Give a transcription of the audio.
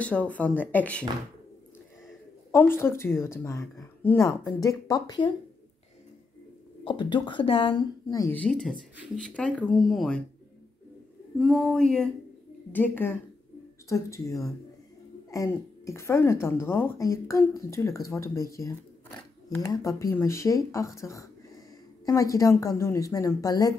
Zo van de Action. Om structuren te maken. Nou, een dik papje. Op het doek gedaan. Nou, je ziet het. Eens kijken hoe mooi. Mooie, dikke structuren. En ik föhn het dan droog. En je kunt natuurlijk, het wordt een beetje, ja, papier-maché-achtig. En wat je dan kan doen is met een palet.